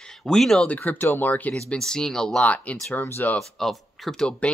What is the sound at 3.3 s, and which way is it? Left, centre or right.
Speech, centre.